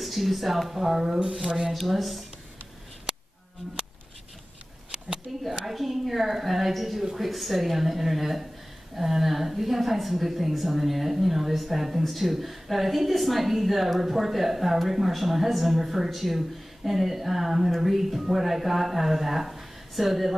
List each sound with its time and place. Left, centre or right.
0.0 s a woman's voice: centre
3.1 s a sound: centre
5.5 s a woman's voice: centre